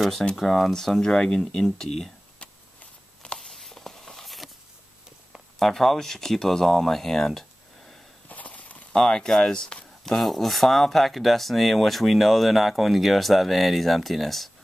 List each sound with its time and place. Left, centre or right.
0.4 s speech: centre
2.3 s a sound: centre
3.3 s a sound: centre
5.6 s speech: centre
8.3 s clip-clop: left
8.9 s speech: centre